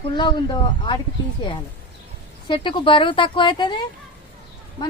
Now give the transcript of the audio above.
పుల్ల ఉందో ఆడికి తీసేయాలి. చెట్టుకు బరువు తక్కువ అవుతుంది.